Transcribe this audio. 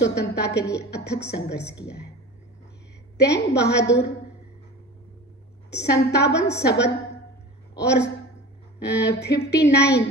स्वतंत्रता के लिए अथक संघर्ष किया है। तेंग बहादुर 57 शब्द और 59।